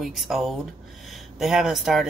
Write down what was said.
Weeks old. They haven't started.